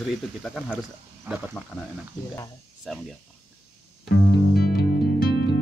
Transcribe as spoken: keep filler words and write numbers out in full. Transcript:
Itu kita kan harus dapat makanan enak juga. Sama dia.